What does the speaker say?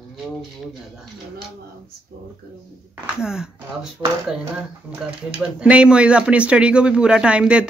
वो बहुत ज्यादा। हाँ। आप सपोर्ट करें ना, उनका फिर बनता है। नहीं, मोइज़ अपनी स्टडी को भी पूरा टाइम देता।